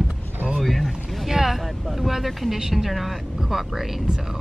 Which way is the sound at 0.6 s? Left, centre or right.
Centre.